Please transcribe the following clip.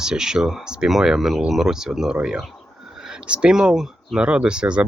Що спіймав я в минулому році одного роя. Спіймав, нарадився.